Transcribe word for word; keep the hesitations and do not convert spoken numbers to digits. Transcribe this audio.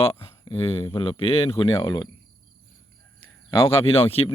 เออเพิ่นละเป็นคู่แนวเอาโลด เอาครับพี่น้องคลิป